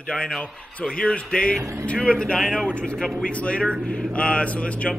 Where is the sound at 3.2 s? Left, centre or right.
Left.